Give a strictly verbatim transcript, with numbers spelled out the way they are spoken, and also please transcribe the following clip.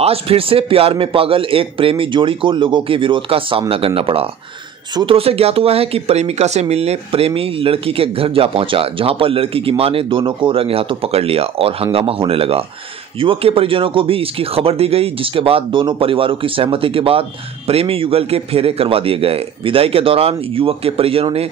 आज फिर से प्यार में पागल एक प्रेमी जोड़ी को लोगों के विरोध का सामना करना पड़ा। सूत्रों से ज्ञात हुआ है कि प्रेमिका से मिलने प्रेमी लड़की के घर जा पहुंचा, जहां पर लड़की की मां ने दोनों को रंगे हाथों पकड़ लिया और हंगामा होने लगा। युवक के परिजनों को भी इसकी खबर दी गई, जिसके बाद दोनों परिवारों की सहमति के बाद प्रेमी युगल के फेरे करवा दिए गए। विदाई के दौरान युवक के परिजनों ने।